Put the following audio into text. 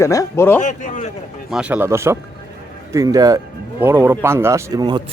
না বড় মাশাআল্লাহ দর্শক, তিনটা বড় বড় পাঙ্গাস এবং হচ্ছে।